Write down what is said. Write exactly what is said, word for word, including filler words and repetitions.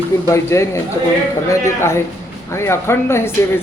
विपुलभाई जैन यांच्याकडून करण्यात येत आहे आणि अखंड हे सेवे.